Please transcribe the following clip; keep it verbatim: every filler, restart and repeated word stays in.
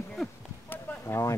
I only